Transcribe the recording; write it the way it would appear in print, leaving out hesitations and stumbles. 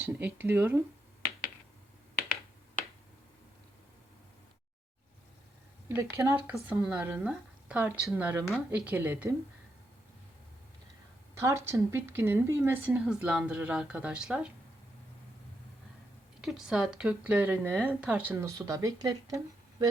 Ekliyorum. Ve kenar kısımlarına tarçınlarımı ekeledim. Tarçın bitkinin büyümesini hızlandırır arkadaşlar. 2-3 saat köklerini tarçınlı suda beklettim ve